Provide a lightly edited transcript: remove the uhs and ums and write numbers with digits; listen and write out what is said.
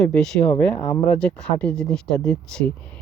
বেশি হবে। আমরা যে খাঁটি জিনিসটা দিচ্ছি।